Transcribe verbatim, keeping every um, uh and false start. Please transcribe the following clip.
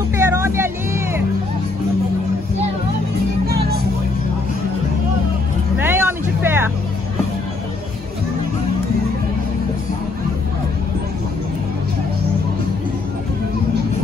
Super-Homem ali. Vem, Homem de Ferro.